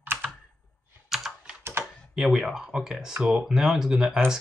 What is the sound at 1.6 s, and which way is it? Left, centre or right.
Typing, right.